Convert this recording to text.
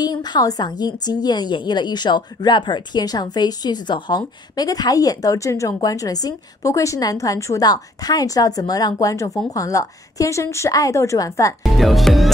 音炮嗓音惊艳演绎了一首 rapper《天上飞》，迅速走红，每个台演都正中观众的心。不愧是男团出道，太知道怎么让观众疯狂了，天生吃爱豆这碗饭。